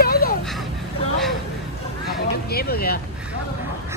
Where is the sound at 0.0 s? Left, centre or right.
Left.